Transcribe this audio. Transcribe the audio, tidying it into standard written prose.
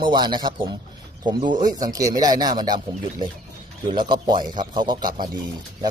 เมื่อวานนะครับผมดูเอ้ยสังเกตไม่ได้หน้ามันดำผมหยุดเลย หยุดแล้วก็ปล่อยครับเขาก็กลับมาดีแล้ว